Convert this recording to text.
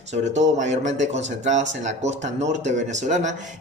Sobre todo mayormente concentradas en la costa norte venezolana.